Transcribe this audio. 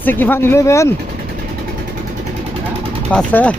কি পানি লইবেন? আছে।